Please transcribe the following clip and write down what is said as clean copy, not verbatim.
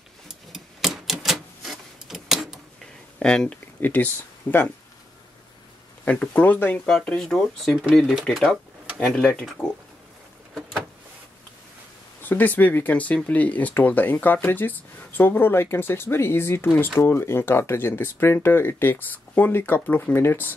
And it is done. And to close the ink cartridge door, simply lift it up and let it go. So this way we can simply install the ink cartridges. So overall I can say it's very easy to install ink cartridge in this printer. It takes only couple of minutes.